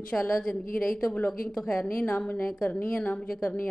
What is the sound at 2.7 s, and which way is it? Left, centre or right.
Speech, left.